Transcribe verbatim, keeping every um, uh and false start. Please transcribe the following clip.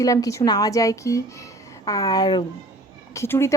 কিছু নেওয়া যায় কি, আর খিচুড়িতে।